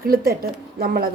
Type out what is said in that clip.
കിളുത്തിട്ട് നമ്മളത്.